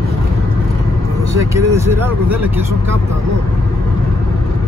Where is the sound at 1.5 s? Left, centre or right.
Centre.